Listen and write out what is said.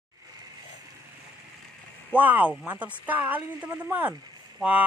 Wow, mantap sekali nih teman-teman. Wow.